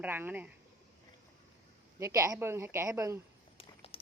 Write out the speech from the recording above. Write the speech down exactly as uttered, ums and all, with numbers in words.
รังนะเนี่ย เดี๋ยวแกะให้เบิงให้แกะให้เบิง